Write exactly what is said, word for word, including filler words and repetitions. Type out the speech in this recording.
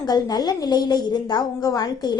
நல்ல நிலையில இருந்தா உங்க வாழ்க்கையில.